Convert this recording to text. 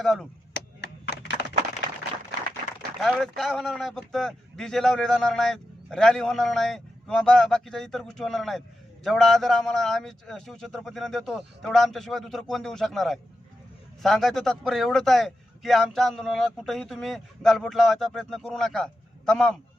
घालू. त्यावेळेस काय होणार नाही, फक्त डीजे लावले जाणार नाहीत, रॅली होणार नाही किंवा बाकीच्या इतर गोष्टी होणार नाहीत. जेवढा आदर आम्हाला आम्ही शिवछत्रपतींना देतो तेवढा आमच्याशिवाय दुसरं कोण देऊ शकणार आहे. सांगायचं तात्पर्य एवढंच आहे की आमच्या आंदोलनाला कुठेही तुम्ही गालबोट लावायचा प्रयत्न करू नका. तमाम.